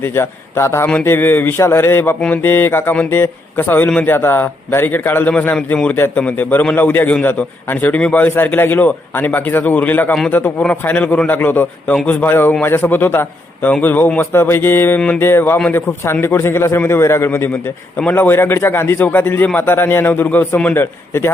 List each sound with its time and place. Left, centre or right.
0.0 s a man's voice: left
11.3 s a man's voice: left